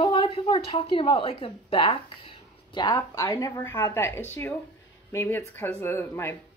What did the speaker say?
A lot of people are talking about like a back gap. I never had that issue. Maybe it's because of my